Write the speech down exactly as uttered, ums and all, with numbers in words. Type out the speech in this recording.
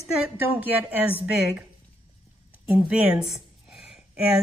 Don't get as big in bins as